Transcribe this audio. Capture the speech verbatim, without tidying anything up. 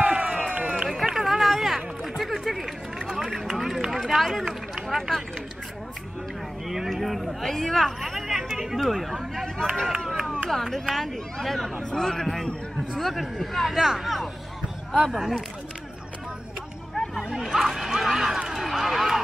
ഉച്ചക്ക് ഉച്ചക്ക് രാവിലെ പൊറോട്ട. അയ്യവാ. ഇത് പോയോ? ആ.